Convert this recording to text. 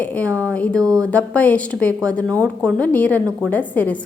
ಇದು ದಪ್ಪ ಎಷ್ಟು ಬೇಕು ಅದು ನೋಡಿಕೊಂಡು ನೀರನ್ನು ಕೂಡ ಸೇರಿಸಿ.